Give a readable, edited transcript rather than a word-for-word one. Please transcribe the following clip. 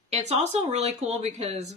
It's also really cool because